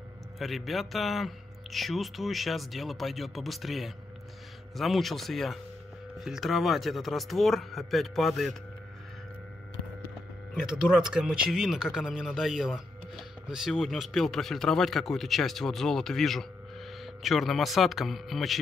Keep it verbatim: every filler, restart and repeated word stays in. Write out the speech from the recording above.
Ребята, чувствую, сейчас дело пойдет побыстрее. Замучился я фильтровать этот раствор. Опять падает эта дурацкая мочевина, как она мне надоела. За сегодня успел профильтровать какую-то часть. Вот золото вижу черным осадком. Мочевина.